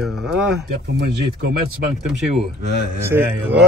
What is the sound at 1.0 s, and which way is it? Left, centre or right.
Speech, right.